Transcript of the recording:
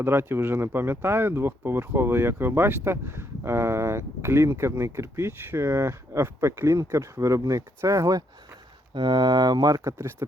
Квадратів вже не пам'ятаю, двохповерховий, як ви бачите. Клінкерний кирпіч, ФП Клінкер, виробник цегли. Марка.